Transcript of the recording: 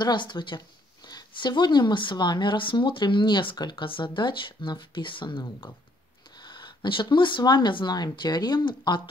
Здравствуйте! Сегодня мы с вами рассмотрим несколько задач на вписанный угол. Значит, мы с вами знаем теорему о